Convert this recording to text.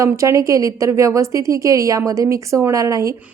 चमच्याने केली तर व्यवस्थित ही केळी यामध्ये मिक्स होणार नाही.